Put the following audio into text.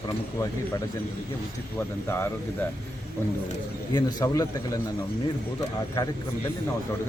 ಪ್ರಮುಖವಾಗಿ ಬಡ ಜನರಿಗೆ ಉಚಿತವಾದಂಥ ಆರೋಗ್ಯದ ಒಂದು ಏನು ಸವಲತ್ತುಗಳನ್ನು ನಾವು ನೀಡ್ಬೋದು, ಆ ಕಾರ್ಯಕ್ರಮದಲ್ಲಿ ನಾವು.